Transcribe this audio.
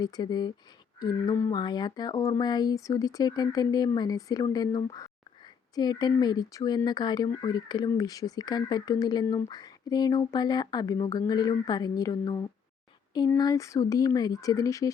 മരിച്ചത്. ഇന്നും മായാത്ത ഓർമ്മയായി സുധിച്ചേട്ടൻ തന്റെ മനസ്സിലുണ്ടെന്നും ചേട്ടൻ മരിച്ചു എന്ന കാര്യം ഒരിക്കലും വിശ്വസിക്കാൻ പറ്റുന്നില്ലെന്നും രേണു പല അഭിമുഖങ്ങളിലും പറഞ്ഞിരുന്നു. എന്നാൽ സുധി മരിച്ചതിന് ശേഷം.